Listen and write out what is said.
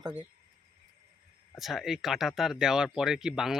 থাকে। আচ্ছা, এই কাঁটাতার দেওয়ার পরে কি বাংলা।